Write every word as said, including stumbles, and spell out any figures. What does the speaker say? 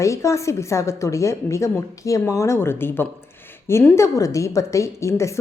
வைகாசி விசாகத்துடைய மிக முக்கியமான ஒரு தீபம். இந்த ஒரு தீபத்தை இந்த.